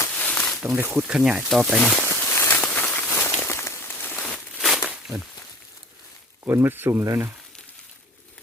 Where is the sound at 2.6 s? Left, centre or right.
Left.